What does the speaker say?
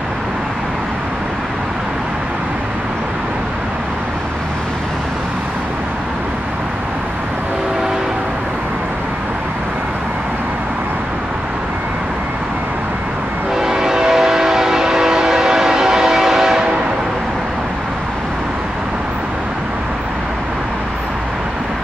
(no speech)